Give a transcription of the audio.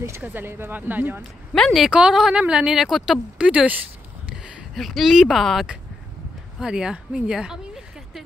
Is közelében van, nagyon. Mennék arra, ha nem lennének ott a büdös libák. Várjál, mindjárt. Ami mindkettőnk.